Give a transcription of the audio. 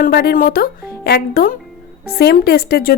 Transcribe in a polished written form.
বাড়ির মতো একদম সেম টেস্টের।